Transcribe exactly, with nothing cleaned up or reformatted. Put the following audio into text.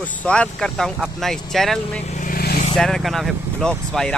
स्वागत करता हूं अपना इस चैनल में। इस चैनल का नाम है ब्लॉग्स बाय।